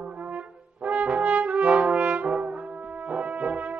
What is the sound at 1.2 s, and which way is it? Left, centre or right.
Brass instrument, right.